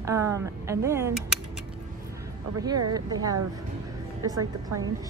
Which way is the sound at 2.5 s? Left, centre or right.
Centre.